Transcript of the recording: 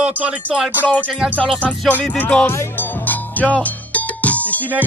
Tu adicto al bro que engancha los ansiolíticos. Yo, y si me